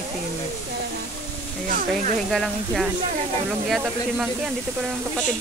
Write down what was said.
Simmers. Ayan, pahiga-higa lang siya. Tulog yata to si Monkey. Andito pala yung kapatid.